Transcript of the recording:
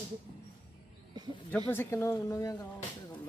Yo pensé que no habían grabado ustedes.